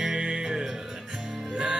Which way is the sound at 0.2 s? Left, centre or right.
Right.